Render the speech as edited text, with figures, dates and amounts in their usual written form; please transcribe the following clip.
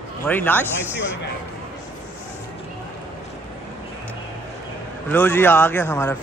Very nice. लो जी आ गया हमारा।